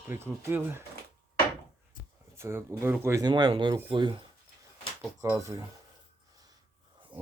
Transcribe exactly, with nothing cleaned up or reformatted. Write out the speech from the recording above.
Прикрутили. Це одною рукою знімаю, одною рукою показую.